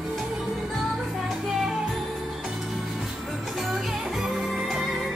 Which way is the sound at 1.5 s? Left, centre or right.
Centre.